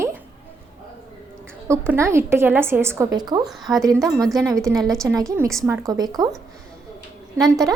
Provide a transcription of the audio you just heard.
ಉಪ್ಪನ್ನ ಹಿಟ್ಟಿಗೆಲ್ಲ ಸೇರಿಸ್ಕೋಬೇಕು. ಆದ್ದರಿಂದ ಮೊದಲೇ ನಾವು ಇದನ್ನೆಲ್ಲ ಚೆನ್ನಾಗಿ ಮಿಕ್ಸ್ ಮಾಡ್ಕೋಬೇಕು. ನಂತರ.